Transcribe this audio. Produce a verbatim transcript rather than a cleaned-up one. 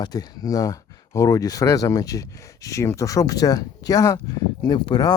На городі з фрезами чи з чим, то щоб ця тяга не впирала.